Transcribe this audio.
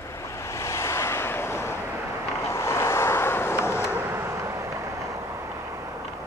(no speech)